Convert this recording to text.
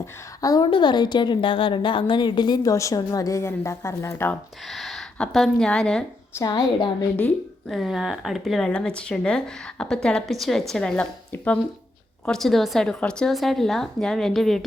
അതുകൊണ്ട് വെറൈറ്റി ആയിട്ട് ഉണ്ടാക്കാറുണ്ട്. അങ്ങനെ ഇഡ്ഡലിയും ദോശയൊന്നും അധികം ഞാൻ ഉണ്ടാക്കാറില്ല കേട്ടോ. അപ്പം ഞാൻ ചായ ഇടാൻ വേണ്ടി അടുപ്പിൽ വെള്ളം വെച്ചിട്ടുണ്ട്. അപ്പോൾ തിളപ്പിച്ച് വെച്ച വെള്ളം ഇപ്പം കുറച്ച് ദിവസമായിട്ടില്ല, ഞാൻ എന്റെ വീട്ടിൽ.